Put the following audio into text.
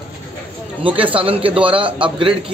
मुकेश आनंद के द्वारा अपग्रेड।